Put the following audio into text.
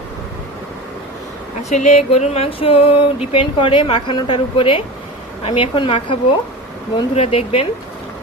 আসলে গরুর মাংস ডিপেন্ড করে মাখানোটার উপরে। আমি এখন মাখাবো, বন্ধুরা দেখবেন।